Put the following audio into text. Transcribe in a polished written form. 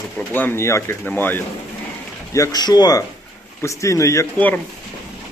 Проблем ніяких немає. Якщо постійно є корм,